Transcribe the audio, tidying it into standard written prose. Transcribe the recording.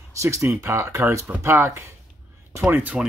16 cards per pack. 2020